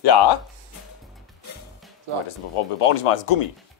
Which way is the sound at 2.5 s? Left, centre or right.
Left.